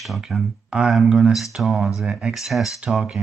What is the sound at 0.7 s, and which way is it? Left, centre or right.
Speech, centre.